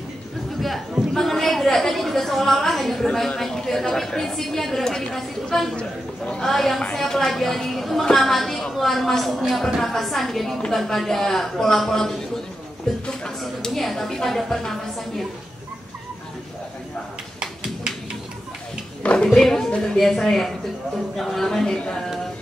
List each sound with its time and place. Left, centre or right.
1.1 s a woman's voice: centre
5.8 s a man's voice: centre
6.4 s a woman's voice: centre
13.4 s a woman's voice: centre
19.2 s a woman's voice: centre